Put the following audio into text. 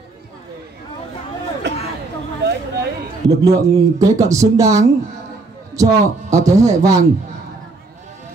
Lực lượng kế cận xứng đáng cho thế hệ vàng.